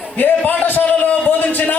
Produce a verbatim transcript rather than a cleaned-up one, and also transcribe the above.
ఏ పాఠశాలలో బోధించినా.